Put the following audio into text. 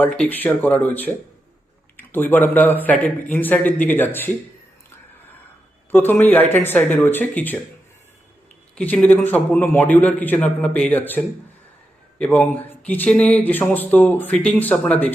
Texture করা রয়েছে। তো এবার আমরা ফ্ল্যাটের ইনসাইডের দিকে যাচ্ছি। প্রথমেই রাইট হ্যান্ড সাইডে রয়েছে কিচেন। কিচেনটি দেখুন, সম্পূর্ণ মডিউলার কিচেন আপনারা পেয়ে যাচ্ছেন এবং কিচেনে যে সমস্ত ফিটিংস আপনারা।